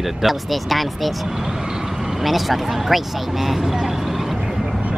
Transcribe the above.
The double stitch, diamond stitch. Man, this truck is in great shape, man.